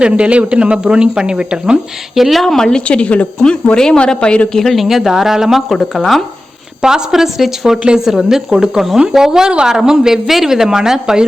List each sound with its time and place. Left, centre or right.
0.0 s speech: right
2.1 s speech: centre
2.4 s a woman's voice: centre
4.5 s speech: centre
6.8 s speech: centre